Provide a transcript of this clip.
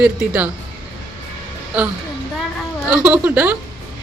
വരുത്തിട്ടാ. ആ. ഡാ.